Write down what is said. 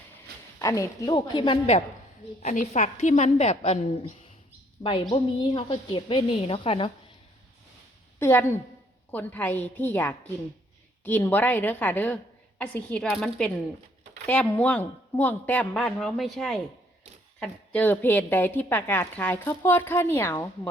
อันนี้ลูกที่มันแบบ อันนี้ฝักที่มันแบบอัน ใบบ่มีเขาก็เก็บไว้นี่เนาะค่ะเนาะ เตือนคนไทยที่อยากกิน กินบ่ได้เด้อค่ะเด้ออาจสิคิดว่ามันเป็นแต้มม่วง ม่วงแต้มบ้านเขาไม่ใช่ คันเจอเพจใดที่ประกาศขายข้าวโพดข้าวเหนียว